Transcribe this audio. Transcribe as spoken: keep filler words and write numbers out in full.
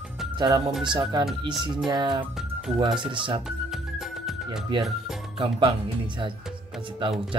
Cara memisahkan isinya buah sirsak ya, biar gampang, ini saya kasih tahu.